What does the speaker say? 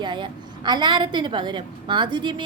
അലാറത്തിന് പകരം മാധുര്യമേ.